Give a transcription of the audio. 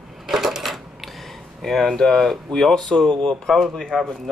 And we also will probably have